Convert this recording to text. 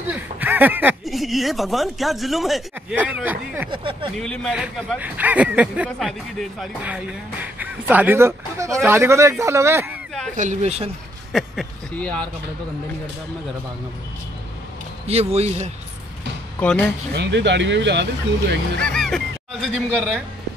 ये भगवान क्या जुल्म है। ये है रोहित जी, newly married couple, इनको शादी की ढेर सारी बधाई है। शादी को तो एक साल हो गए। सेलिब्रेशन। यार कपड़े तो गंदे नहीं करता, अब मैं घर भागना पड़ेगा। ये वही है। कौन है? हम दाढ़ी में भी लगा दे, स्मूथ होएगी। से जिम कर रहे हैं।